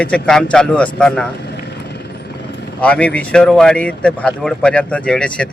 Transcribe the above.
काम चालू असताना आम्ही विशरवाडी ते भादवडपर्यंत जेवढे.